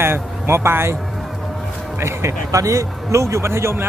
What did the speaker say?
มปลาย ตอนนี้ลูกอยู่มัธยมแล้ว